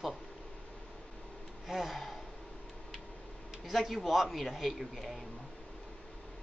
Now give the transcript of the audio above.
He's like, you want me to hate your game.